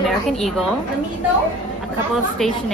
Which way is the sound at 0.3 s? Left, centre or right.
Centre.